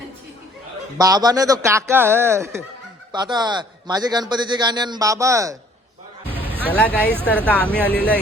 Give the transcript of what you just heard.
बाबा नाही, तो काका आहे. आता माझे गणपतीचे गाणे आणि बाबा. चला गाईस, तर आता आम्ही आलेलो आहे.